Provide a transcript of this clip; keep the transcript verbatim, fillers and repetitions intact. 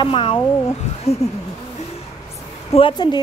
Mau buat sendiri.